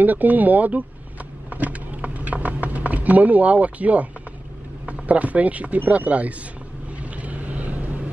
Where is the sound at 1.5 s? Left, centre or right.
Right.